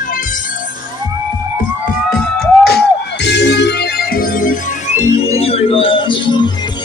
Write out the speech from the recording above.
Thank you very much.